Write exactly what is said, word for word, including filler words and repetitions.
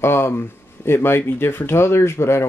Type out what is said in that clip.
Um, it might be different to others, but I don't.